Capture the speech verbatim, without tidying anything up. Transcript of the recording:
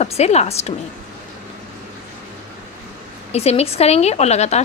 सबसे लास्ट में। इसे मिक्स करेंगे और लगातार।